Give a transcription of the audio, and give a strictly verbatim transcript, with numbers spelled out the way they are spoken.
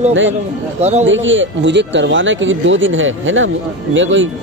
नहीं, देखिए मुझे करवाना है क्योंकि दो दिन है, है ना, मैं कोई।